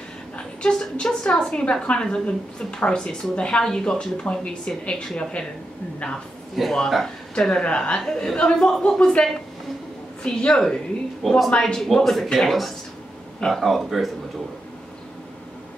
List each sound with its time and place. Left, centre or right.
0.4 s a woman's voice: centre
6.5 s speech: centre
7.3 s a woman's voice: centre
8.0 s a woman's voice: centre
11.2 s speech: centre